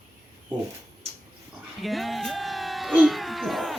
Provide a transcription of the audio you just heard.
Oh.